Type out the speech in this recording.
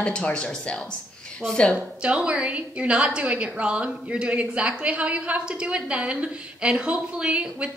Sabotage ourselves. Well, so don't worry, you're not doing it wrong. You're doing exactly how you have to do it then. And hopefully with